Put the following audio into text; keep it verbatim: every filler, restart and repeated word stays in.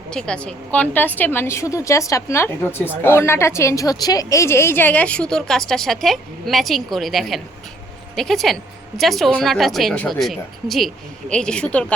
ঠিক আছে, কন্ট্রাস্টে মানে শুধু জাস্ট আপনার এটা হচ্ছে স্কাই। ওড়নাটা চেঞ্জ হচ্ছে। এই যে এই জায়গায় সুতোর কাজটার সাথে ম্যাচিং করে দেখেন, দেখেছেন? জাস্ট ওড়নাটা চেঞ্জ হচ্ছে। জি, এই যে সুতোর।